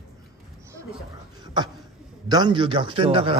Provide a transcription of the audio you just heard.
あ、男女逆転だから。